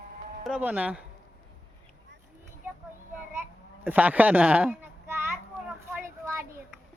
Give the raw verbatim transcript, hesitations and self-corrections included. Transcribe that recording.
ಬೋನ ಸಾಕಾನ.